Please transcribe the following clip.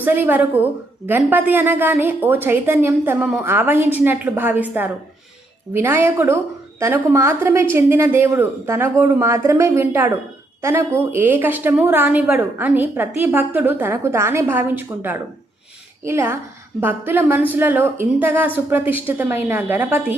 ముసలి వరకు గణపతి అనగానే ఓ చైతన్యం తమము ఆవహించినట్లు భావిస్తారు. వినాయకుడు తనకు మాత్రమే చెందిన దేవుడు, తనగోడు మాత్రమే వింటాడు, తనకు ఏ కష్టమూ రానివ్వడు అని ప్రతి భక్తుడు తనకు తానే భావించుకుంటాడు. ఇలా భక్తుల మనసులలో ఇంతగా సుప్రతిష్ఠితమైన గణపతి.